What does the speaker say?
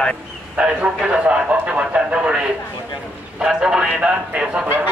ในทุกยุทธศาสตร์ของจังหวัดจันทบุรี จันทบุรีนั้นเปรียบเสมือน